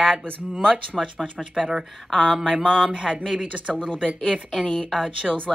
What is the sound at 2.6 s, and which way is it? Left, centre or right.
Speech, left.